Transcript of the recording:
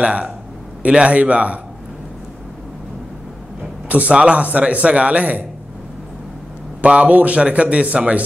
Ilaahay baa tusaalaha sare isagaa lehe, baabuur sharikadii samaysa.